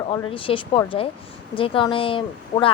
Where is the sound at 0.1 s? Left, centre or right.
Left.